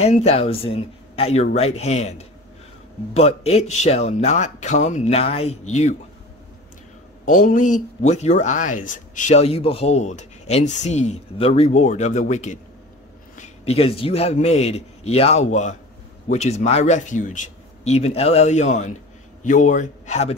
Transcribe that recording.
10,000 at your right hand, but it shall not come nigh you. Only with your eyes shall you behold and see the reward of the wicked. Because you have made Yahweh, which is my refuge, even El Elyon, your habitation.